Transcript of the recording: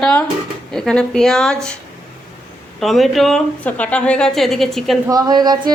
এখানে পেঁয়াজ, টমেটো সব কাটা হয়ে গেছে, এদিকে চিকেন ধোয়া হয়ে গেছে।